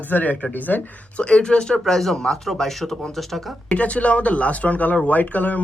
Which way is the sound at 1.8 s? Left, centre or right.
Centre.